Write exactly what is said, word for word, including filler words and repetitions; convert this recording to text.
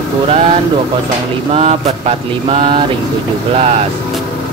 Ukuran dua nol lima per empat puluh lima ring tujuh belas.